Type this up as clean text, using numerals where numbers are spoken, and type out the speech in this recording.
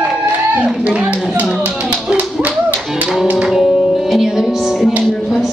Thank you for doing that song. Any others? Any other requests?